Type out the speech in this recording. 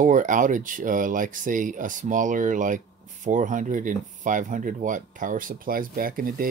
Lower outage, like say a smaller like 400 and 500 watt power supplies back in the day.